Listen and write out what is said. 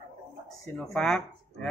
Sinovac.